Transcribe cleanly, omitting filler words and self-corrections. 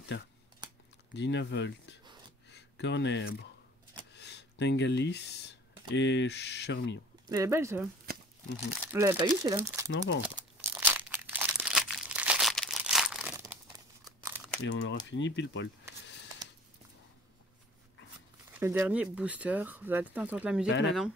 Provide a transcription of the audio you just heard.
Dynavolt, Cornèbre, Tengalis et Charmillon. Elle est belle, celle-là. On l'avait pas eu, celle-là. Non, pas encore. Et on aura fini pile poil. Le dernier booster. Vous allez peut-être entendre la musique maintenant.